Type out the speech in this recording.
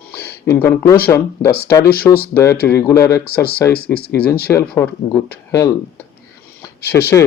In conclusion, the study shows that regular exercise is essential for good health. শেষে।